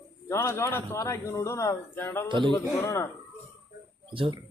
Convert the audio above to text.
যাও না, যাও না, তোঁয়ারা একজন উঠো না, জেনারেটর যোগাযোগ গরো না। হুজুর।